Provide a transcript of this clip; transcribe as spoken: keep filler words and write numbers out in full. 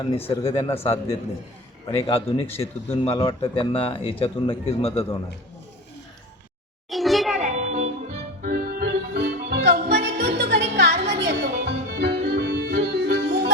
निसर्ग त्यांना साथ देत नाही, पण एक आधुनिक शेतीतून मला वाटतं त्यांना याच्यातून नक्कीच मदत होणार. इंजिनियर आहे. कंपनीतून तो घरी कारमध्ये येतो.